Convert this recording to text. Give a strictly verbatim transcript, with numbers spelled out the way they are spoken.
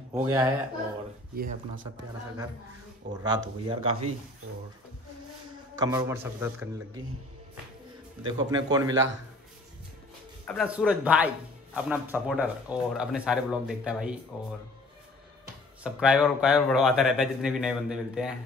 हो गया है। और ये है अपना सब प्यारा सा घर। और रात हो गई यार काफ़ी, और कमर उमर सब दर्द करने लग गई। देखो अपने कौन मिला, अपना सूरज भाई, अपना सपोर्टर, और अपने सारे ब्लॉग देखता है भाई, और सब्सक्राइबर वब्सक्राइबर बढ़वाता रहता है जितने भी नए बंदे मिलते हैं।